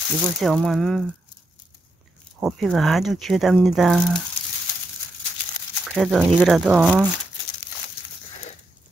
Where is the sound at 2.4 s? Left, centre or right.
Centre.